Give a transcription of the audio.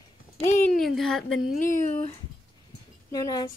Then you got the new, known as